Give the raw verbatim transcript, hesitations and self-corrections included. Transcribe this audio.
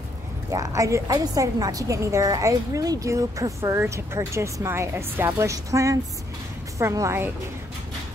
Yeah, I, I decided not to get any there. I really do prefer to purchase my established plants from like